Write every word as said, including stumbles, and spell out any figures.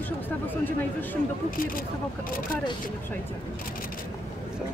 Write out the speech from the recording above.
Ustawy o Sądzie Najwyższym, dopóki jego ustawa o K R S-ie nie przejdzie.